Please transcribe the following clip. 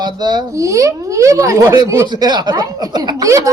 আদা কি কি বলছিস? ঘরে বসে। কি?